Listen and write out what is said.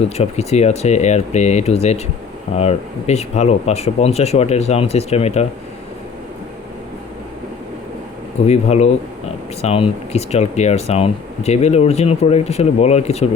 সব কিছুই আছে, AirPlay A to Z। আর বেশ ভালো 550 ওয়াটের সাউন্ড সিস্টেম এটা, খুবই ভালো sound, crystal clear sound. JBL original product আসলে বলার কিছু।